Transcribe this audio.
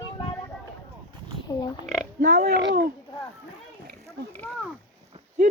Hello. Naway ako.